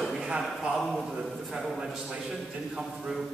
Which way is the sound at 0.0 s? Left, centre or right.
Centre.